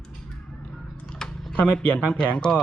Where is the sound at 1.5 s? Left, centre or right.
Left.